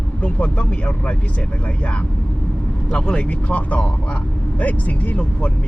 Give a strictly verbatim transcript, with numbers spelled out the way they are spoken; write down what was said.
ลุงพลต้องมีอะไรพิเศษหลาย ๆ อย่าง เราก็เลยวิเคราะห์ต่อว่า เอ้ยสิ่งที่ลุงพลมี